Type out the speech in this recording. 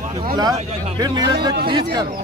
निकला, फिर नीरज ने खींच कर।